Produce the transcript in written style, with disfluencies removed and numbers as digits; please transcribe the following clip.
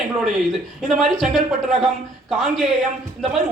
எங்களுடைய இது. இந்த மாதிரி செங்கல்பட்டு ரகம், காங்கேயம், இந்த மாதிரி.